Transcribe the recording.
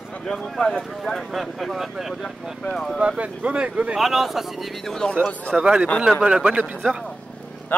Mon père, il a plus de permis, donc c'est pas la peine. Dire que mon père. C'est pas la peine. Gommez, gommez. Ah non, ça c'est des vidéos dans le poste. Ça va, elle est bonne la pizza?